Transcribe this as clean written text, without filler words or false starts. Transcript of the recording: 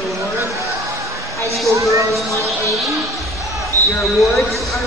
Award. High School Girls 1A. Your awards are